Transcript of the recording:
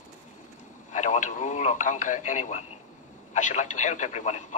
I don't want to rule or conquer anyone. I should like to help everyone if possible.